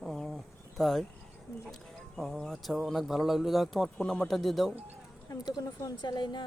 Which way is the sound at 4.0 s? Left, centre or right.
Centre.